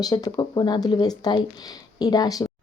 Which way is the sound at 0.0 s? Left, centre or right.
Centre.